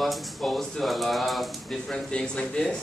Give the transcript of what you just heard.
Was exposed to a lot of different things like this.